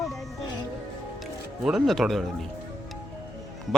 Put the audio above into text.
ओढन ना थोड्या वेळाने.